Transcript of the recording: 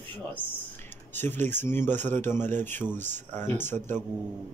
Shows? Sheflex muimba asati aita malive shows, handisati.